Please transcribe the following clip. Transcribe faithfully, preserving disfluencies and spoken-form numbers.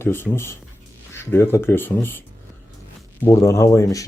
Diyorsunuz. Şuraya takıyorsunuz. Buradan hava emişini.